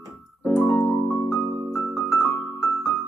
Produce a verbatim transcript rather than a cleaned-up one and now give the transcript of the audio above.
(no speech)